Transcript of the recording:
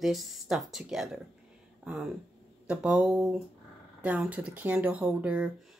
This stuff together. The bowl down to the candle holder.